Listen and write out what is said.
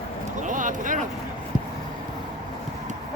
나와, 기다려.